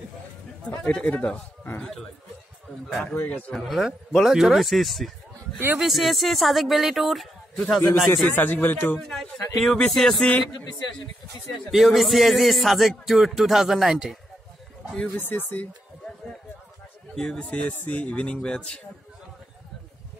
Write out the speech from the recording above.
এটা দাও। হ্যাঁ, বলো। PUBCSC। PUBCSC Sajek Valley tour. 2019। Sajek Valley 2। PUBCSC। PUBCSC Sajek tour 2019। PUBCSC। PUBCSC evening batch.